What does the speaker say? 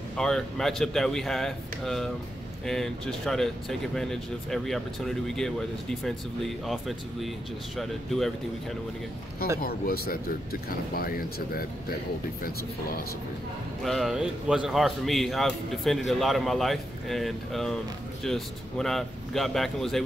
Our matchup that we have, and just try to take advantage of every opportunity we get, whether it's defensively, offensively, and just try to do everything we can to win the game. How hard was that to kind of buy into that whole defensive philosophy? It wasn't hard for me. I've defended a lot of my life, and just when I got back and was able